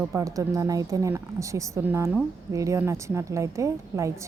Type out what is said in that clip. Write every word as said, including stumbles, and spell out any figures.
పడుతుందని అయితే నేను ఆశిస్తున్నాను. వీడియో నచ్చినట్లయితే లైక్.